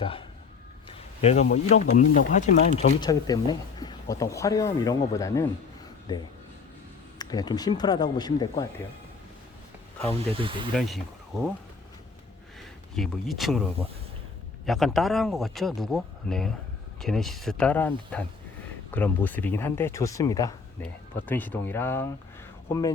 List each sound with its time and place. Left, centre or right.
0.0 s speech: centre
3.0 s speech: centre
7.2 s speech: centre
10.3 s speech: centre
10.8 s speech: centre
12.9 s speech: centre
14.7 s speech: centre